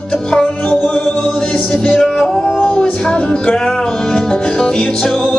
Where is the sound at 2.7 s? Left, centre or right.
Left.